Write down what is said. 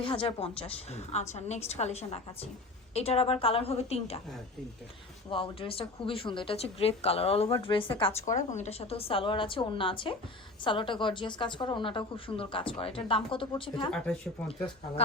2050। আচ্ছা, next collection দেখাচ্ছি। এটার আবার কালার হবে তিনটা। হ্যাঁ, তিনটা। ওয়াও, ড্রেসটা খুবই সুন্দর। এটা হচ্ছে grape colour, all over ড্রেসে কাজ করা এবং এটার সাথেও সালোয়ার আছে, ওড়না আছে। সালোয়ারটা গর্জিয়াস কাজ করা, ওড়নাটাও খুব সুন্দর কাজ করা। এটার দাম কত পড়ছে ভাইয়া? 2850 কালার।